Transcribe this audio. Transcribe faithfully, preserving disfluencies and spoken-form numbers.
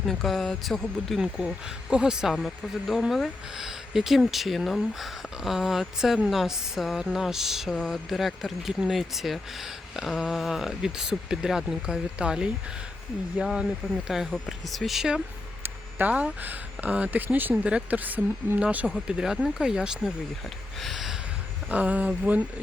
Цього будинку, кого саме повідомили, яким чином. А, Це в нас а, наш а, директор дільниці а, від субпідрядника Віталій. Я не пам'ятаю його прізвище. Та а, технічний директор сам- нашого підрядника Яшнев Ігор. А, вон-